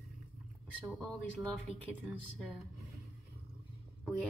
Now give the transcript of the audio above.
So all these lovely kittens we